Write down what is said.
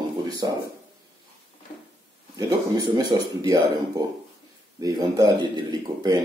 Un po' di sale. E dopo mi sono messo a studiare un po' dei vantaggi del licopene.